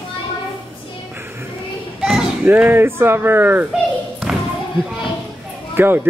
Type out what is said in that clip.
Yay, Summer! Go.